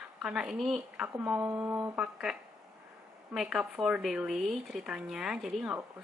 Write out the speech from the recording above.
Karena ini aku mau pakai makeup for daily ceritanya, jadi nggak.